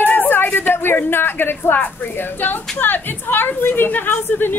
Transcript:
Decided that we are not going to clap for you. Don't clap. It's hard leaving the house with a new